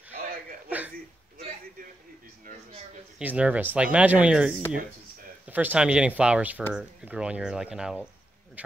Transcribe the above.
Oh my god, what is he doing? He's nervous. He's nervous. Like imagine when you're the first time you're getting flowers for a girl and you're like an adult.